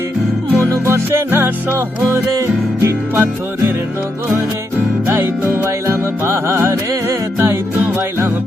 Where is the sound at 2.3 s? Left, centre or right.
Right.